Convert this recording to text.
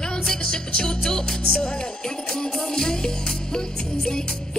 I don't take a shit, but you do. So I got. Got the club going hard on Tuesday.